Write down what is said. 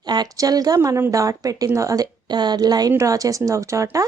యాక్చువల్గా మనం డాట్ పెట్టిందో అదే లైన్ డ్రా చేసింది ఒక చోట.